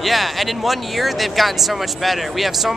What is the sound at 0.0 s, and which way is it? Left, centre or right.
Speech, centre.